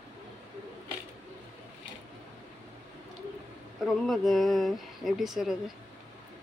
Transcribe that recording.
ரொம்ப அது எப்படி சொல்கிறது?